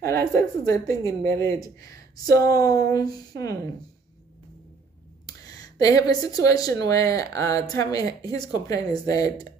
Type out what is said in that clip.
And like, sex is a thing in marriage. So, they have a situation where Thami, his complaint is that